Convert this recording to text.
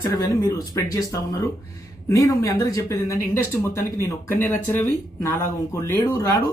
రవి అని మీరు స్ప్రెడ్ చేస్తూ ఉన్నారు. నేను మీ అందరికీ చెప్పేది ఏంటంటే ఇండస్ట్రీ మొత్తానికి నేను ఒక్కనే రచ్చరవి, నాలాగా ఇంకో లేడు రాడు.